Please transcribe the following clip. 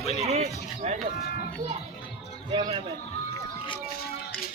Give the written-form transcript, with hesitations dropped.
બની.